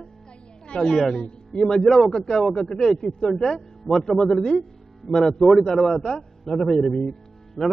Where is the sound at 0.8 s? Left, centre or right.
Centre.